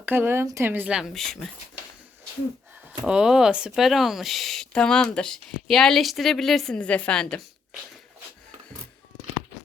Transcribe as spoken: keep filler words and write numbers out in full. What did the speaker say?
Bakalım temizlenmiş mi? Oo, süper olmuş. Tamamdır. Yerleştirebilirsiniz efendim.